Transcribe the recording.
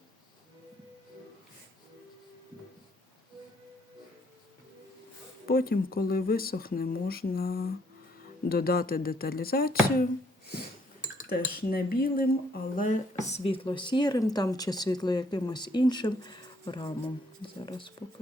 Потім, коли висохне, можна додати деталізацію. Теж не білим, але світло-сірим там чи світло якимось іншим рамом. Зараз покажу.